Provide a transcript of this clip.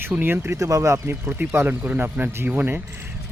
সুনিয়ন্ত্রিতভাবে আপনি প্রতিপালন করুন আপনার জীবনে।